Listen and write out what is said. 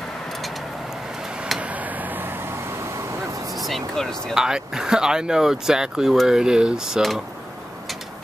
I wonder if it's the same code as the other. I know exactly where it is, so.